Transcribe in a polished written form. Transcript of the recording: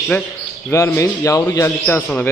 Vermeyin. Yavru geldikten sonra.